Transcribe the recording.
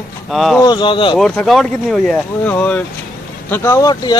हाँ। बहुत ज्यादा। और थकावट कितनी हुई है? ओए होए, थकावट।